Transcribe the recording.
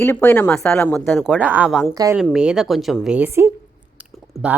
మిగిలిపోయిన మసాలా ముద్దను కూడా ఆ వంకాయల మీద కొంచెం వేసి బాగా.